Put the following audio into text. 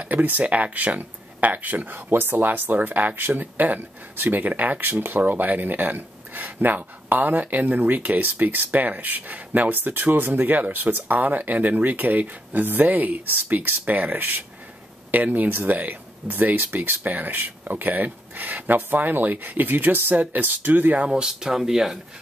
Everybody say action. Action. What's the last letter of action? N. So you make an action plural by adding an N. Now, Ana and Enrique speak Spanish. Now it's the two of them together, so it's Ana and Enrique, they speak Spanish. N means they. They speak Spanish, okay? Now finally, if you just said estudiamos también,